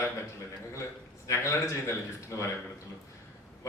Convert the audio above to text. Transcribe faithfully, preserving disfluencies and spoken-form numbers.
പറ്റില്ല. ഞങ്ങൾ ഞങ്ങളാണ് ചെയ്യുന്നല്ലേ ഗിഫ്റ്റ് എന്ന് പറയാൻ പറ്റത്തുള്ളൂ.